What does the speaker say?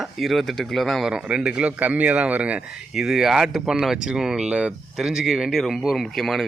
28 kilo தான் வரும். 2 kilo கம்மியாக தான் வருங்க. இது ஆட்டு பண்ணை வச்சுருக்கவங்கள தெரிஞ்சிக்க வேண்டிய ரொம்ப ஒரு முக்கியமான.